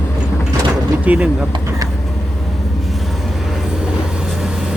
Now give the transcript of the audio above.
ผม BG1ครับ